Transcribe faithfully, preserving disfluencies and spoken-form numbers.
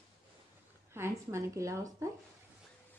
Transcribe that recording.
Hands మనకి ఇలా వస్తాయి.